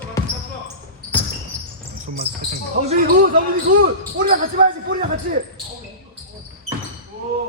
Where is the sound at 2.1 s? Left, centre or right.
Right.